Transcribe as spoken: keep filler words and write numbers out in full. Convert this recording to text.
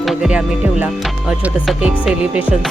वगैरे आम्ही ठेवला. अ, छोटंसं केक सेलिब्रेशन.